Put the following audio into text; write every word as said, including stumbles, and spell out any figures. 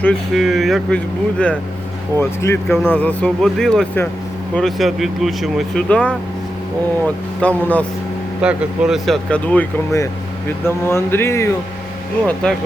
Щось е, якось буде. От, клітка в нас освободилася, поросят відлучимо сюди. От, там у нас також поросятка двойку ми віддамо Андрію. Ну, а так.